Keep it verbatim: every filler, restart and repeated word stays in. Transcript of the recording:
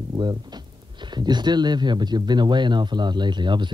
Well. You still live here, but you've been away an awful lot lately, obviously.